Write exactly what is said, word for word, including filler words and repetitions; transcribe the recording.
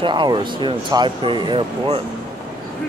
Showers here in Taipei Airport.